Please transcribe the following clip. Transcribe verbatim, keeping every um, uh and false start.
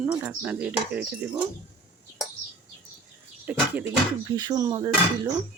ঢাকনা দিয়ে ঢেকে রেখে দেব। এটা খেতে কিন্তু ভীষণ মজা ছিল।